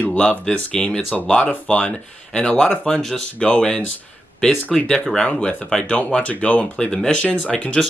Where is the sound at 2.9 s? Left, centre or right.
Centre.